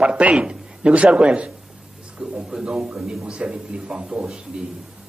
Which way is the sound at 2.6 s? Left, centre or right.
Centre.